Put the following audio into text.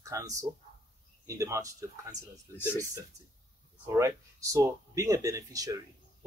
Council in the multitude of councillors, the 60. All right. So being a beneficiary,